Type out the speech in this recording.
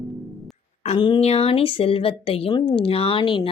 அஞ்ஞானி செல்வத்தையும் ஞானி.